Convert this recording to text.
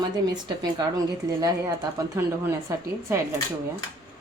मध्ये मी स्टफिंग काढून घेतलेलं आहे. आता आपण थंड होण्यासाठी साईडला ठेवूया.